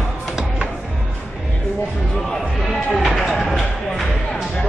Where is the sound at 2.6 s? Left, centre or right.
Centre.